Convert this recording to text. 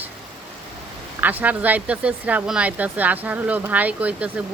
আষাঢ় যাইতেছে, শ্রাবণ আইতাছে। আষাঢ় হলো ভাই কইতেছে।